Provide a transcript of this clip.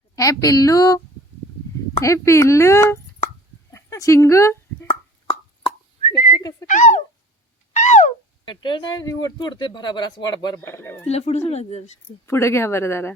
हे पिल्लू, हे पिल्लू, चिंगू. कसं कसं कसं कटळ नाही, तोडते भराभर असं वाड भर. तिला पुढे सोडा जरा. पुढे घ्या बरं जरा.